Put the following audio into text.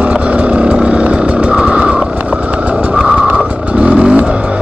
(no speech)